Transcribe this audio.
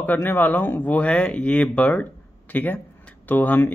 करने वाला हूँ वो है ये बर्ड, ठीक है। तो हम